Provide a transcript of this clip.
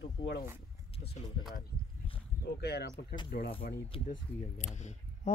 तो कुआड़ों फसल लगा रही। वो कह यार, आप कट ढोला पानी इतनी 10 भी हो गया आपने।